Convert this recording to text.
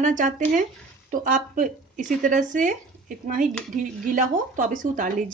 चाहते हैं तो आप इसी तरह से इतना ही गीला हो तो आप इसे उतार लीजिए।